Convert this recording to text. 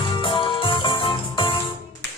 (no speech)